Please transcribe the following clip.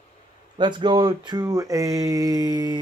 Let's go to a